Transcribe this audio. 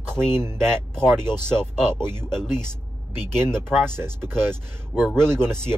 Clean that part of yourself up, or you at least begin the process, because we're really going to see a